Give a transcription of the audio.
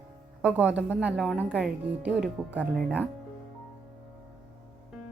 അപ്പോൾ ഗോതമ്പ് നല്ലോണം കഴുകിയിട്ട് ഒരു കുക്കറിലിടാം.